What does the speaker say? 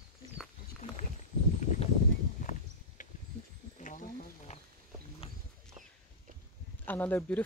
Another beautiful.